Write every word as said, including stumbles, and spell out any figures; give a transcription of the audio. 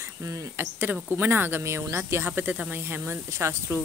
ඇත්තටම කුමන ආගමේ වුණත් යහපත තමයි හැම ශාස්තෘ.